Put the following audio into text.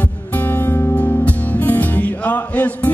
PRSP.